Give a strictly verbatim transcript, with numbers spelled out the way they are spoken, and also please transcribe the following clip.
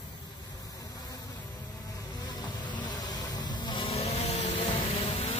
(no speech)